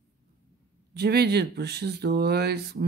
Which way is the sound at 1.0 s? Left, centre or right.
Right.